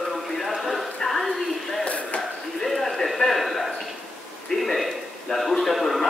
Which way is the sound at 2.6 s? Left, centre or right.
Centre.